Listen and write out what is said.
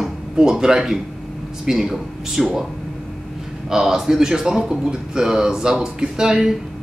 По дорогим спиннингам все. Следующая остановка будет завод в Китае.